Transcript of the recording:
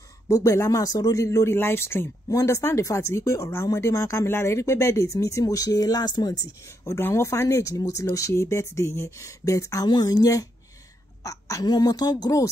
Gbogbo ẹ̀ la máa sọ lórí live stream. Mo understand the fact wípé ọ̀rọ̀ àwọn ọmọdé máa ń ká mi lára. Ẹ rí pé birthday mi tí mo ṣe last month, ọ̀dọ̀ àwọn orphanage ni mo ti lọ ṣe birthday yẹn. But àwọn yẹn, àwọn ọmọ tán grow.